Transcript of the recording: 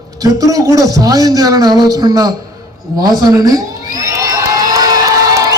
శత్రువు కూడా సాయం చేయాలనే ఆలోచన ఉన్న వాసనని.